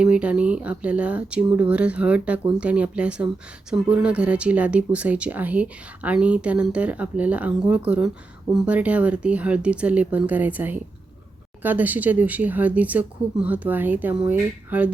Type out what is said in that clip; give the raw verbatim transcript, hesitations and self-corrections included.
मीठ आणि आपल्याला चिमूटभरच हळद टाकून त्यांनी आपल्या सं संपूर्ण घराची लादी पुसायची आहे आणि त्यानंतर आपल्याला आंघोळ करून उंबरठ्यावरती हळदीचं लेपन करायचं आहे. एकादशीच्या दिवशी हळदीचं खूप महत्त्व आहे, त्यामुळे हळदी.